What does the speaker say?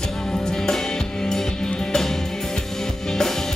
Samo ti.